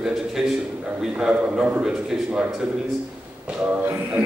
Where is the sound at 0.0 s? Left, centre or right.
Centre.